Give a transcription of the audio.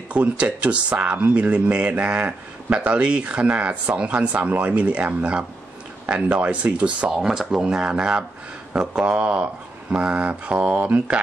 คูณ7.3 มิลลิเมตรนะฮะ แบตเตอรี่ขนาด 2,300 มิลลิแอมป์นะครับ Android 4.2 มาจากโรงงานนะครับ แล้วก็มาพร้อมกับ